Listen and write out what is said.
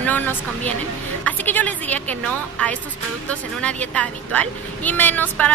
No nos convienen. Así que yo les diría que no a estos productos en una dieta habitual y menos para